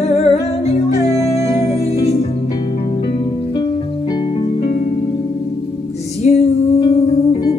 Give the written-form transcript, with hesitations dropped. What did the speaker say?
Anyway. 'Cause you